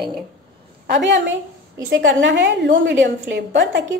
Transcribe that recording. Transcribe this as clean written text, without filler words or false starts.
अभी हमें इसे करना है लो मीडियम फ्लेम पर, ताकि